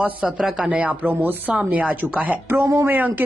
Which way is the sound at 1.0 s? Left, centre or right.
Right.